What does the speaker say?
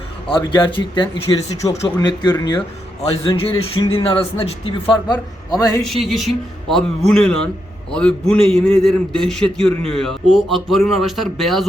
Abi gerçekten içerisi çok çok net görünüyor. Az önce ile şimdinin arasında ciddi bir fark var. Ama her şeyi geçin. Abi bu ne lan? Abi bu ne, yemin ederim dehşet görünüyor ya. O akvaryum arkadaşlar beyaz.